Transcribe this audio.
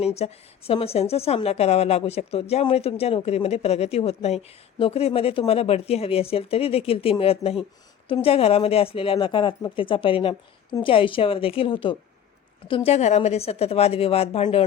समस्यांचा सामना करावा लागू शकतो, ज्यामुळे तुमच्या नोकरीमध्ये प्रगती होत नाही. नोकरीमध्ये तुम्हाला बढती हवी असेल तरी देखील ती मिळत नाही. तुमच्या घरामध्ये असलेल्या नकारात्मकतेचा परिणाम तुमच्या आयुष्यावर देखील होतो. तुमच्या घरामध्ये सतत वादविवाद, भांडण.